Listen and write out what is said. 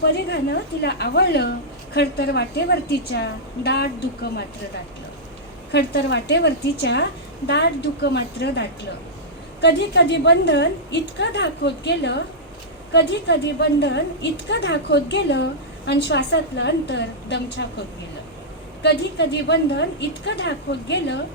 परिघानं तिला आवळलं, खडतर वाटेवरतीच्या दाट धुकं मात्र दाटलं. खडतर वाटेवरतीच्या दाट धुकं मात्र दाटलं. कधी कधी बंधन इतकं धाक होत गेलं, कधी कधी बंधन इतकं धाक होत गेलं आणि श्वासातलं अंतर दमछाक होत गेलं. कधी कधी बंधन इतकं धाक होत गेलं.